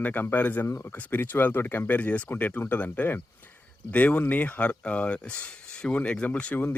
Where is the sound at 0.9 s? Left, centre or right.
Left.